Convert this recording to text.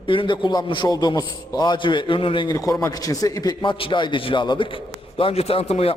Üründe kullanmış olduğumuz ağacı ve ürünün rengini korumak içinse ipek mat cila ile cilaladık. Daha önce tanıtımını